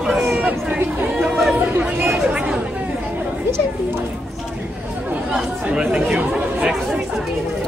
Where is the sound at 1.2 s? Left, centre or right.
Centre.